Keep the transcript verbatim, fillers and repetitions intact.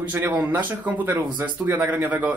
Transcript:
Obliczeniową naszych komputerów ze studia nagraniowego.